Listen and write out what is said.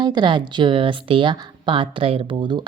ರಾಜ್ಯ ವ್ಯವಸ್ಥೆಯ ಪಾತ್ರ ಇರ್ಬೋದು.